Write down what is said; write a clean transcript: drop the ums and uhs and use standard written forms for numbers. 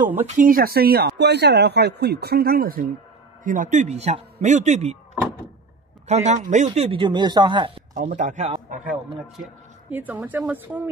我们听一下声音啊，关下来的话会有康康的声音，听到对比一下，没有对比，康康没有对比就没有伤害。好，我们打开啊，打开我们来贴。你怎么这么聪明？